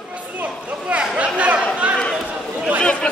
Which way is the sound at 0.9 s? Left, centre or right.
Right.